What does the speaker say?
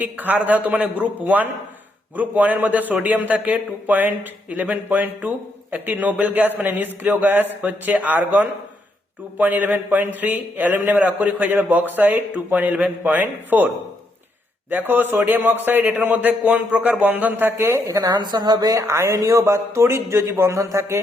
ক্ষার ধাতু মানে গ্রুপ 1, গ্রুপ 1-এর মধ্যে সোডিয়াম থাকে 2.11.2। একটি নোবেল গ্যাস মানে নিষ্ক্রিয় গ্যাস হচ্ছে আর্গন 2.11.3। অ্যালুমিনিয়ামের আকরিক হয়ে যাবে বক্সাইট 2.11.4। দেখো সোডিয়াম অক্সাইড, এটার মধ্যে কোন প্রকার বন্ধন থাকে? এখানে আনসার হবে আয়নীয় বা তড়িৎযোজী বন্ধন থাকে।